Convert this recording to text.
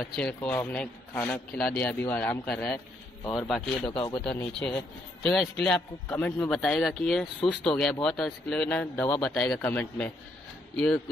बच्चे को हमने खाना खिला दिया, अभी वो आराम कर रहा है। और बाकी ये दो कबूतर नीचे है। तो इसके लिए आपको कमेंट में बताएगा कि ये सुस्त हो गया है बहुत, और इसके लिए ना दवा बताएगा कमेंट में। ये।